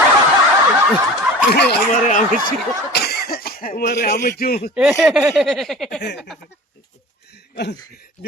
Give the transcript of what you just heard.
અમારે આમ છું, અમારે આમ છું.